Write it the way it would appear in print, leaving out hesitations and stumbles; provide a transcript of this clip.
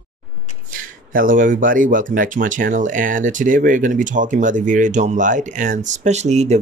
Hello everybody, welcome back to my channel, and today we're going to be talking about the Vray Dome Light and especially the